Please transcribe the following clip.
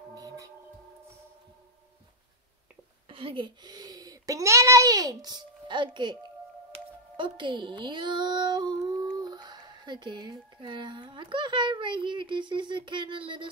Okay. Banana eats. Okay. Okay, you. Okay, I got hide right here. This is a kind of little.